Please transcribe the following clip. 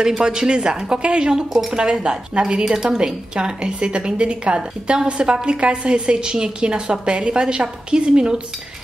Também pode utilizar em qualquer região do corpo, na verdade. Na virilha também, que é uma receita bem delicada. Então você vai aplicar essa receitinha aqui na sua pele e vai deixar por 15 minutos.